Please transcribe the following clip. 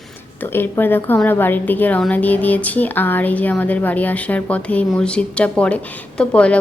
তো এরপর দেখো আমরা বাড়ির দিকে রওনা দিয়ে দিয়েছি। আর এই যে আমাদের বাড়ি আসার পথে এই মসজিদটা পড়ে। তো পয়লা।